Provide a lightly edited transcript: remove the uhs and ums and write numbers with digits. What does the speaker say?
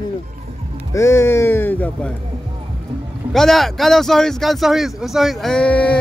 Eita, pai. Cadê o sorriso? Cadê o sorriso? O sorriso.